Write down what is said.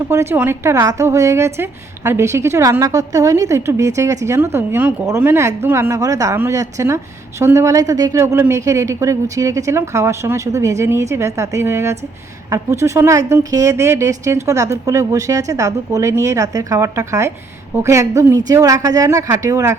পড়েছি, অনেকটা রাতও হয়ে গেছে, আর বেশি কিছু রান্না করতে হয়নি, তো একটু বেঁচে গেছি জানো তো, যেন গরমে না একদম রান্নাঘরে দাঁড়ানো যাচ্ছে না। সন্ধেবেলায় তো দেখলে ওগুলো মেখে রেডি করে গুছিয়ে রেখেছিলাম, খাওয়ার সময় শুধু ভেজে নিয়েছি, ব্যাস তাতেই হয়ে গেছে। আর পুচু সোনা একদম খেয়ে দিয়ে ড্রেস চেঞ্জ করে দাদুর কোলে বসে আছে, দাদু কোলে নিয়ে রাতের খাবারটা খায়, ওকে একদম নিচেও রাখা যায় না, খাটেও রাখা।